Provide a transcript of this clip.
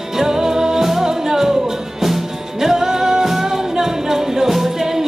No, no, no, no, no, no. I said.